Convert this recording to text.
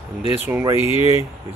And this one right here is